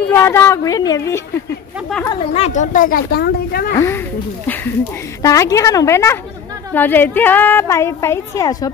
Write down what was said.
Lo ra quý niệm vi. Các bạn lừa na chỗ tôi cả trắng đi cho mà. Đó kia khăn bên đó. Là để theo bài bài chia số.